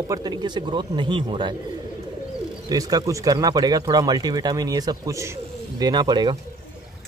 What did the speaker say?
Proper तरीके से growth नहीं हो रहा है, तो इसका कुछ करना पड़ेगा, थोड़ा मल्टीविटामिन ये सब कुछ देना पड़ेगा।